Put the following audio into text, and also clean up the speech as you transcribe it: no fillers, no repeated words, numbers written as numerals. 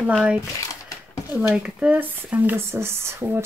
Like this, and this is what